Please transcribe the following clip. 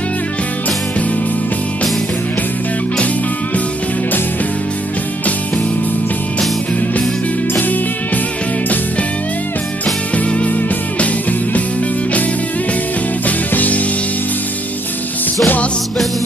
So I spend.